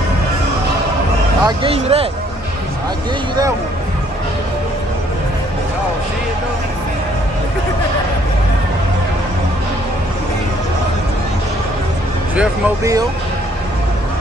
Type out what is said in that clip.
I give you that. I give you that one. Y'all see it though? Drift Mobile.